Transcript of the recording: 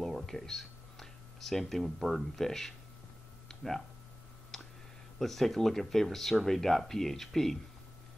Lowercase. Same thing with bird and fish. Now, let's take a look at favoritesurvey.php.